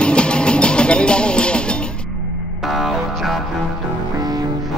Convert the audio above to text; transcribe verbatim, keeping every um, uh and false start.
Bakarrik dago gurean.